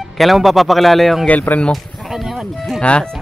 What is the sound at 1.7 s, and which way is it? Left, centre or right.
Music, centre.